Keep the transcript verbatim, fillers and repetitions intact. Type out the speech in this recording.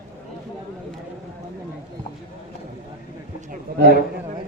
Hello.